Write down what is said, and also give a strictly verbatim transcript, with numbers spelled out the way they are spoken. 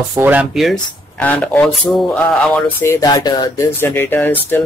four amperes. And also uh, I want to say that uh, this generator is still